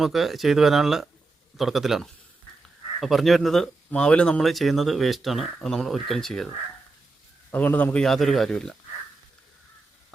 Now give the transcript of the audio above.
ഒക്കെ ചെയ്തു വരാനുള്ള തുടക്കത്തിലാണ്. അപ്പോൾ പറഞ്ഞു വരുന്നത്, മാവിൽ നമ്മൾ ചെയ്യുന്നത് വേസ്റ്റാണ്. അത് നമ്മൾ ഒരിക്കലും ചെയ്യരുത്. അതുകൊണ്ട് നമുക്ക് യാതൊരു കാര്യമില്ല.